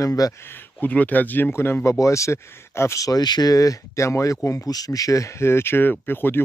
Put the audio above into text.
و کود رو تجزیه می‌کنن و باعث افزایش دمای کمپوست می‌شه که به خودی.